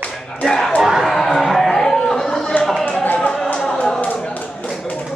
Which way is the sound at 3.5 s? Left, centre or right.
Centre.